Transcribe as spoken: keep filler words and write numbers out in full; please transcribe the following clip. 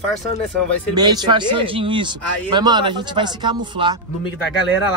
Disfarçando, né? Senão vai ser meio disfarçandinho isso. Mas, mano, a gente vai se camuflar no meio da galera.